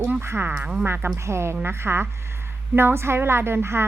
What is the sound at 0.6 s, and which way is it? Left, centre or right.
Speech, centre.